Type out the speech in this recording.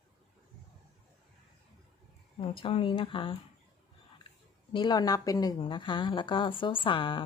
ช่องนี้นะคะ นี้เรานับเป็น1นะคะ แล้วก็โซ่3